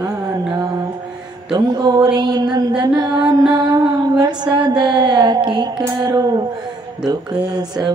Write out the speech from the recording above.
आना। तुम गौरी नंदन आना, वर्षा दया की करो, दुख सब।